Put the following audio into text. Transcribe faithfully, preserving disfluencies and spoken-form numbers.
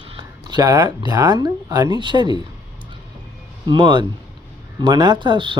चा ध्यान आणि शरीर, मन, मनाचा.